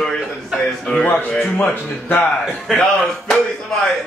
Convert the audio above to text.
Story. Such a sad story. You watch too much and it died. No, it's Philly. Somebody.